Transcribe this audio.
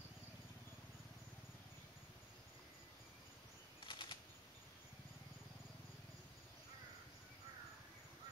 (no speech)